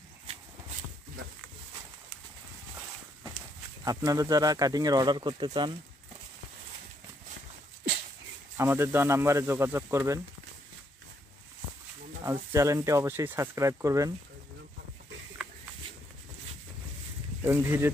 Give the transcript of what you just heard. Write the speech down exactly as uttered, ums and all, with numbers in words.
আপনারা যারা কাটিংয়ের অর্ডার করতে চান আমাদের দেওয়া নাম্বারে যোগাযোগ করবেন, আর চ্যানেলটি অবশ্যই সাবস্ক্রাইব করবেন এবং ভিডিও।